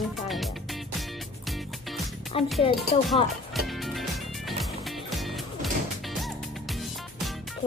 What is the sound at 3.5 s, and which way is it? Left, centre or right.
Music, centre.